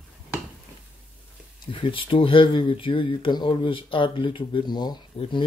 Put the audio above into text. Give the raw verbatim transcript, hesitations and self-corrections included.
If it's too heavy with you, you can always add a little bit more. With me.